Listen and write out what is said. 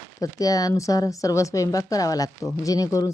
तर त्यानुसार सर्व स्वयंपाक करावा लागतो, जेणेकरून.